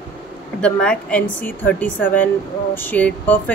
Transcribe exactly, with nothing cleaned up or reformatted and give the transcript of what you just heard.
The MAC N C thirty-seven uh, shade Perfect.